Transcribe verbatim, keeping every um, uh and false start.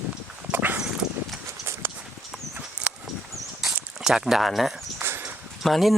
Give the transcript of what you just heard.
จากด่านนะ มานิด